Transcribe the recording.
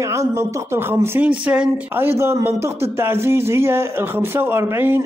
عند منطقة 50 سنت. أيضا منطقة التعزيز هي 45.